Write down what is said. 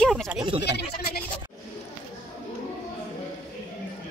यस्तो हुन्छ।